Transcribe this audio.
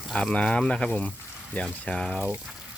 อาบน้ำนะครับผมยามเช้า